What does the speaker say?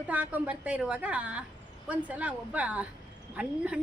ಹಾಕೊಂಡ್ ಬರ್ತಾ ಇರುವಾಗ ಒಂದ್ಸಲ ಒಬ್ಬ ಹಣ್ಣು.